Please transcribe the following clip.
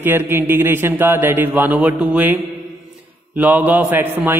Square की integration का, that is 1 over 2a log of x।